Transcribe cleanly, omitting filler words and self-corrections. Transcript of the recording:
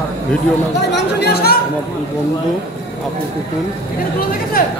Video না, আমার বন্ধু আপু টুটুল।